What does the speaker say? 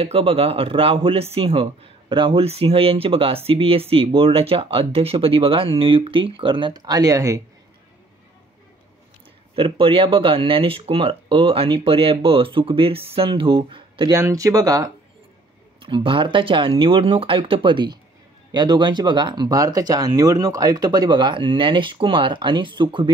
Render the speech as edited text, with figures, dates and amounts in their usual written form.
क बघा राहुल सिंह. राहुल सिंह यांची बघा CBSE बोर्डाच्या अध्यक्षपदी बघा नियुक्ती करण्यात आली आहे. तर पर्याय बघा ज्ञानेश कुमार अ आणि पर्याय ब सुखबीर संधू. तर यांची बघा भारताच्या निवडणूक आयुक्तपदी, या दोघांची बघा भारताच्या निवडणूक आयुक्तपदी बघा ज्ञानेश कुमार आणि सुखबीर.